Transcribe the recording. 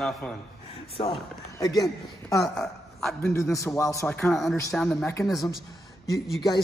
Not fun. So again, I've been doing this a while, so I kind of understand the mechanisms. You guys.